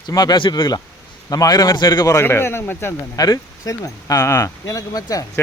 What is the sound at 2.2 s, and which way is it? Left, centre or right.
Speech, left.